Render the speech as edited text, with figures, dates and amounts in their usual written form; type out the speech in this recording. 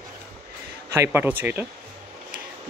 High part হচ্ছে এটা।